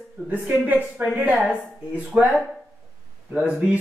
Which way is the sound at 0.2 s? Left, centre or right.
Right.